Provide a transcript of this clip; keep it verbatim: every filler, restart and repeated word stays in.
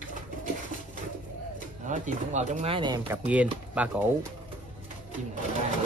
Đó, chim cũng bao chống máy nè em, cặp ghiền ba củ. Chim này.